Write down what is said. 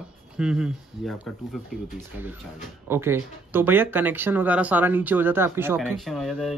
ये आपका 250 रुपीज़ का with charger. Okay, तो भैया कनेक्शन वगैरह सारा नीचे हो जाता है आपकी शॉप? कनेक्शन हो जाता है।